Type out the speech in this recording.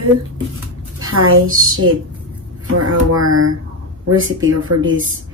Pie sheet for our recipe or for this.